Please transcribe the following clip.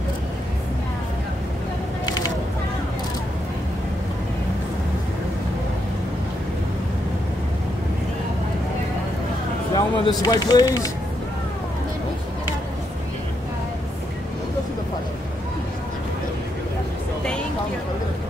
Selma, this way, please. Thank you.